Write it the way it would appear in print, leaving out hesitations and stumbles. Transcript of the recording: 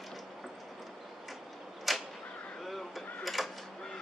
A little bit tricky.